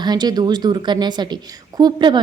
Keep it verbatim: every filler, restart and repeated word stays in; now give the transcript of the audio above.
ग्रहांचे दोष दूर करण्यासाठी खूप प्रभावी.